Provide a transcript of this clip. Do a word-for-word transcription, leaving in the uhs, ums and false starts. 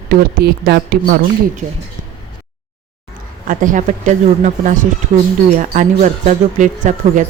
पट्टीवरती एक दाब टीप मारून घ्यायची आहे. आता ह्या पट्ट्या जोडून आपण असेच ठेवून देऊया आणि वरचा जो प्लेटचा फुग्याचा.